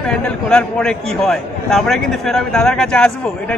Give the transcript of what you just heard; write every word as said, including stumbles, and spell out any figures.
প্যান্ডেল খোলার পরে কি হয়, তারপরে কিন্তু ফের আমি দাদার কাছে আসবো এটা।